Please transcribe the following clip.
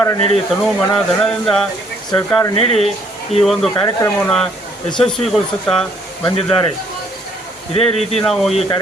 ನೀಡಿ, ತನು ಮನ ಧನದಿಂದ ಸಹಕಾರ ನೀಡಿ ಈ ಒಂದು ಕಾರ್ಯಕ್ರಮವನ್ನು ಯಶಸ್ವಿಗೊಳಿಸುತ್ತಾ ಬಂದಿದ್ದಾರೆ. ಇದೇ ರೀತಿ ನಾವು ಈ ಕಾರ್ಯ.